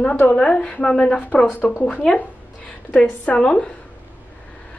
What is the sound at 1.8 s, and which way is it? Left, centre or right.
A woman's voice, left.